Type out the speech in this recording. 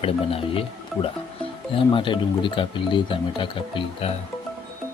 આપણે બનાવીએ પૂડા. એના માટે ડુંગળી કાપી લીધી, ટામેટાં કાપી લીધા.